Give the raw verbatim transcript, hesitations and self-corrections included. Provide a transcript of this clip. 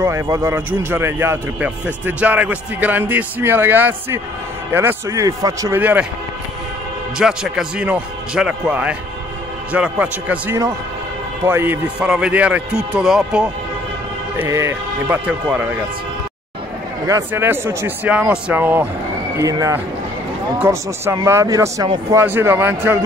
E vado a raggiungere gli altri per festeggiare questi grandissimi ragazzi. E adesso io vi faccio vedere, già c'è casino, già da qua, eh. Già da qua c'è casino, poi vi farò vedere tutto dopo e mi batte il cuore, ragazzi. Ragazzi, adesso ci siamo, siamo in, in corso San Babila, siamo quasi davanti al